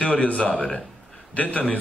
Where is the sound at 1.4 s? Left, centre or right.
Left.